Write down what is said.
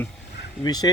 विशेष.